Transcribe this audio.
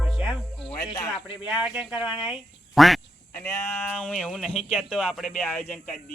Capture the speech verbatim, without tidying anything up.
પડશે એમ? એ શું હોય તા. આપણે બે આયોજન કરવાના અહીં? અને આ હું એવું નહીં કહેતો, આપણે બે આયોજન કરી.